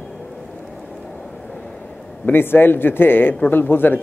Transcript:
बनी इसराइल जो थे टोटल बहुत सारे।